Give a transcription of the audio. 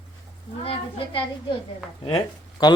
હીરાથી શેટા રીજો જરા. હે?